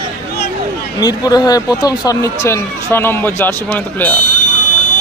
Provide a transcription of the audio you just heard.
মিরপুরের হয়ে প্রথম শট নিচ্ছেন 6 নম্বর জার্সি পরিণত প্লেয়ার।